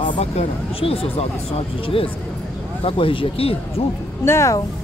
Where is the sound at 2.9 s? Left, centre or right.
Left.